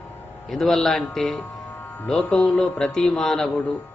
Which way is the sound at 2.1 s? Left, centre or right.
Centre.